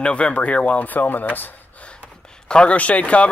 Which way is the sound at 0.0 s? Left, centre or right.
Centre.